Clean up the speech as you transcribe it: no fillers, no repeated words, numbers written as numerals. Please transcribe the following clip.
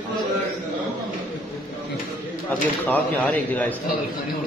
अभी हम खा के आ रहे हैं एक जगह।